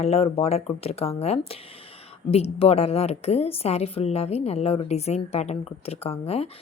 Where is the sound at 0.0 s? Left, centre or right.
Left.